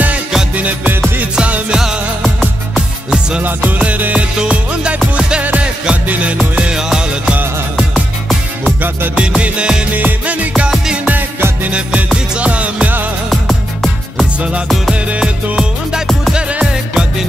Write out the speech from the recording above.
Ca tine, fetița mea. Însă la durere tu îmi dai putere, ca tine nu e alta. Bucată din mine, nimeni ca tine, ca tine, fetița mea. Însă la durere tu îmi dai putere, ca tine.